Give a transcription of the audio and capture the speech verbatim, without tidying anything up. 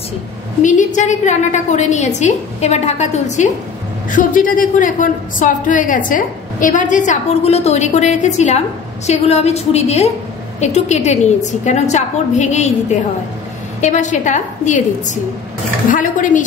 Minute চারেক রান্নাটা করে নিয়েছি। এবার ঢাকা তুলছি। সবজিটা দেখুন এখন সফট হয়ে গেছে। এবার যে চাপড়গুলো তৈরি করে রেখেছিলাম সেগুলো আমি ছুরি দিয়ে একটু কেটে নিয়েছি, কারণ চাপড় ভেঙেই দিতে হয়। এবার সেটা দিয়ে দিচ্ছি, ভালো করে।